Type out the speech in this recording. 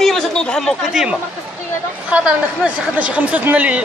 ديما تتنوض بحال هكا ديما. خاطر أنا خدنا شي خمسة اللي.